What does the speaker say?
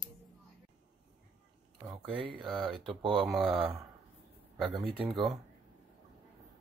Okay, ito po ang mga gagamitin ko.